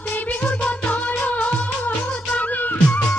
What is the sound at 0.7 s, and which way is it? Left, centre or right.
Music, left.